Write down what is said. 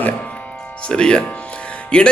சரியா?